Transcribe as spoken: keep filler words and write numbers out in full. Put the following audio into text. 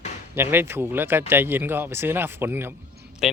อยากได้ถูกแล้วก็ใจเย็นก็ไปซื้อหน้าฝนครับแต่